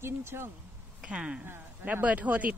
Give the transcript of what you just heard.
กินเชิง ค่ะ แล้วเบอร์โทรติด